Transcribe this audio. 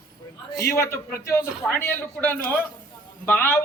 ಇವತ್ತು ಪ್ರತಿಯೊಂದು ಪಾಣಿಯಲ್ಲೂ ಕೂಡ ಮಾವು.